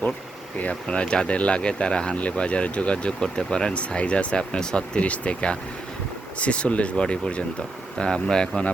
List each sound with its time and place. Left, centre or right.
0.6 s speech: centre